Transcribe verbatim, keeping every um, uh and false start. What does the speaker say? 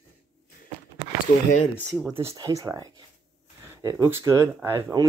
Let's go ahead and see what this tastes like. It looks good. I've only